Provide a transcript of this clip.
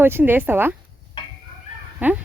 వచ్చింది, వేస్తావా?